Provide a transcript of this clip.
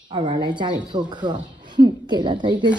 二娃来家里做客，给了他一个。